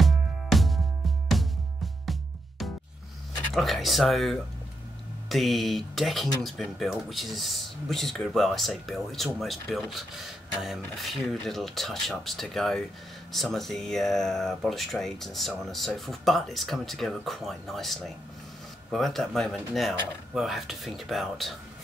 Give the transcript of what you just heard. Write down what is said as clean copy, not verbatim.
Okay, so the decking's been built, which is good. Well, I say built, it's almost built. A few little touch-ups to go, some of the balustrades and so on and so forth, but it's coming together quite nicely. We're at that moment now where I have to think about